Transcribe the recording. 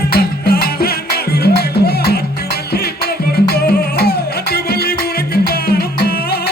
காட்டுவல்லி மலர் கொடுத்தோ, காட்டுவல்லி உனக்கு தானம்மா.